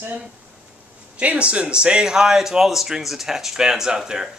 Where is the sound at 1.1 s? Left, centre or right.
Right.